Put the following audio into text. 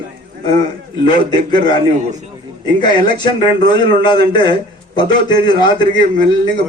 లో దగ్గర రానివ్వకూడదు. ఇంకా ఎలక్షన్ 2 రోజులు ఉన్నదంటే 10వ తేదీ రాత్రికి మెల్లిగా.